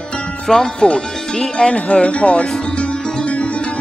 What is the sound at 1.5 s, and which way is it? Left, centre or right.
Speech, left.